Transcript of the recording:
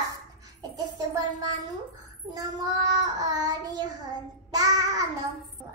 એટલે શું બનવાનું? નમો અરિહંતાણમ.